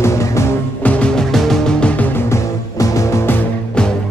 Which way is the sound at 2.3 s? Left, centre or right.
Left.